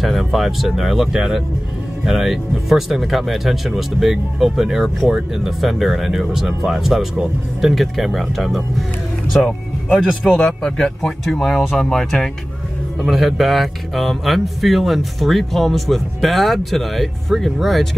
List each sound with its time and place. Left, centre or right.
0.0 s speech: centre
9.9 s speech: centre
10.3 s speech: centre